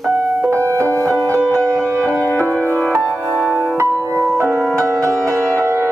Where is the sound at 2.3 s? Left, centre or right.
Left.